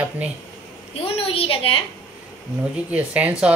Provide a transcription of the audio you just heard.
अपनी। क्यों नोजी लगा है? नोजी की सेंस और।